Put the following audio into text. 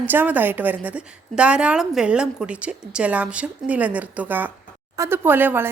അഞ്ചാമതായിട്ട് വരുന്നത് ധാരാളം വെള്ളം കുടിച്ച് ജലാംശം നിലനിർത്തുക. അതുപോലെ വളരെ